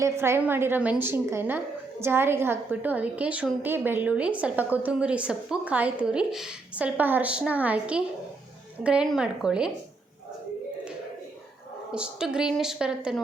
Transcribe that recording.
Fry ಮಾಡಿರೋ ಮೆಣಸಿನ್ಕಾಯಿನ ಜಾರಿಗೆ ಹಾಕಿಬಿಟ್ಟು ಅದಕ್ಕೆ ಶುಂಠಿ, ಬೆಳ್ಳುಳ್ಳಿ, ಸ್ವಲ್ಪ ಕೊತ್ತಂಬರಿ ಸೊಪ್ಪು, ಕಾಯಿ ತುರಿ, ಸ್ವಲ್ಪ ಅರಿಶಿನ ಹಾಕಿ ಗ್ರೈಂಡ್ ಮಾಡ್ಕೊಳ್ಳಿ. ಎಷ್ಟು ಗ್ರೀನಿಶ್ ಬರುತ್ತೆ.